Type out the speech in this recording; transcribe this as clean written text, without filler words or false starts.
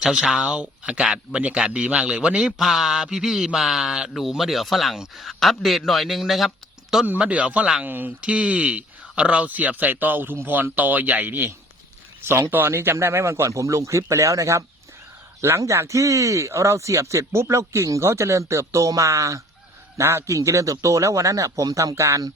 เช้าๆ อากาศบรรยากาศดีมากเลย วันนี้พาพี่ๆมาดูมะเดื่อฝรั่ง อัปเดตหน่อยนึงนะครับ ต้นมะเดื่อฝรั่งที่เราเสียบใส่ตออุทุมพรตอใหญ่นี่ สองตอนี้จำได้ไหมวันก่อนผมลงคลิปไปแล้วนะครับ หลังจากที่เราเสียบเสร็จปุ๊บแล้วกิ่งเขาเจริญเติบโตมานะกิ่งเจริญเติบโตแล้ววันนั้นเนี่ยผมทำการ